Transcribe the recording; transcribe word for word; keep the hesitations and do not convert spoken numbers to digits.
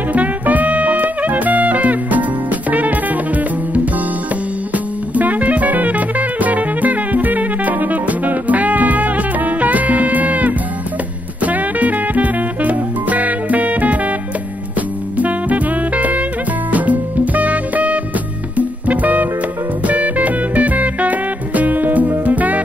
(no speech)